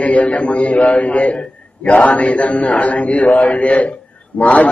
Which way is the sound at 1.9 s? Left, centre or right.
Left.